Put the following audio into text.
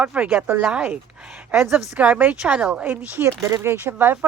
Don't forget to like and subscribe my channel and hit the notification bell for